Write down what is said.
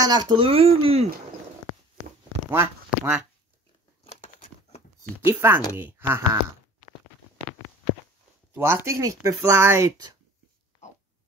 Nach drüben. Sie gefangen. Haha. Du hast dich nicht befreit.